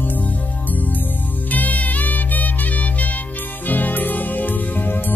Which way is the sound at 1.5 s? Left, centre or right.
Left.